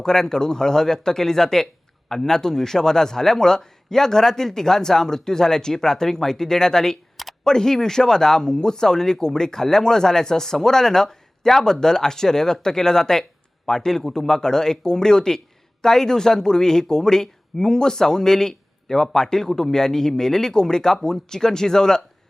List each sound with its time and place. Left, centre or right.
0.0 s a man's voice: centre